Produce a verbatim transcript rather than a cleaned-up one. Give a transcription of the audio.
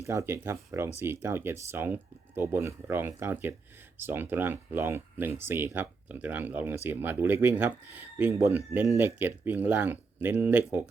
เก้า เจ็ด ครับรอง สี่ เก้า เจ็ด สอง ตัวบนรอง เก้า เจ็ด สอง ตัวล่างรอง หนึ่ง สี่ ครับสองตัวล่างรอง หนึ่ง สี่ มาดูเลขวิ่งครับ วิ่งบนเน้นเลข เจ็ด วิ่งล่างเน้นเลข หก